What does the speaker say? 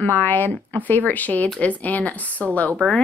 My favorite shades is in Slowburn.